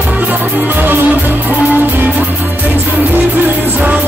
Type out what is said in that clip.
Deze liefde zal.